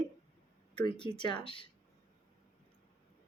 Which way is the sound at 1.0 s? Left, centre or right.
Centre.